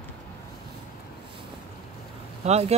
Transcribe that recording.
Right,